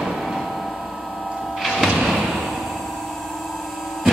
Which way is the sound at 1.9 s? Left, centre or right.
Centre.